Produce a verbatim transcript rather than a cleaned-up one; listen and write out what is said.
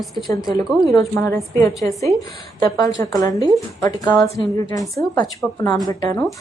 Kitchen Telugu. ఈరోజు మన recipe వచ్చేసి తెప్పాల చెక్కలండి. వాటికి కావాల్సిన ఇంగ్రీడియంట్స్: పచ్చిపప్పు నానబెట్టాను.